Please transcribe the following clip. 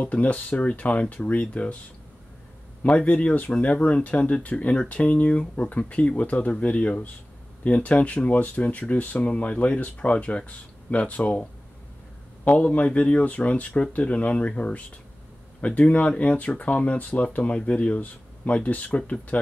The necessary time to read this. My videos were never intended to entertain you or compete with other videos. The intention was to introduce some of my latest projects, that's all. All of my videos are unscripted and unrehearsed. I do not answer comments left on my videos. My descriptive text.